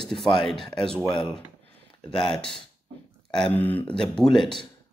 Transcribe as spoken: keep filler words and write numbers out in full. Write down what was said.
Testified as well that um, the bullet.